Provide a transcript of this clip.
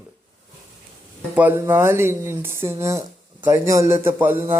14 ഇന്നിങ്സിന് കഴിഞ്ഞ കൊല്ലത്തെ 14.